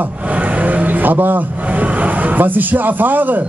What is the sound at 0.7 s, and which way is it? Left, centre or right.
A man's voice, right.